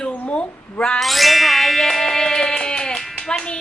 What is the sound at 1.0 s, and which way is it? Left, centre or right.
Music, centre.